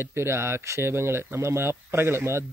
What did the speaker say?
ഒരു ആക്ഷേപങ്ങൾ നമ്മളെ മാപ്രകൾ.